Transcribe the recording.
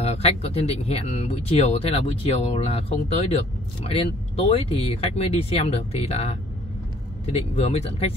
Khách của Thiên Định hẹn buổi chiều, thế là buổi chiều là không tới được, mãi đến tối thì khách mới đi xem được. Thì là Thiên Định vừa mới dẫn khách.